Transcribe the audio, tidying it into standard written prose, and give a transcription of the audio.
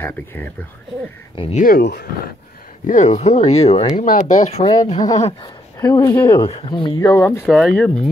Happy camper. And you, who are you? Are you my best friend? Who are you? Yo, I'm sorry, you're.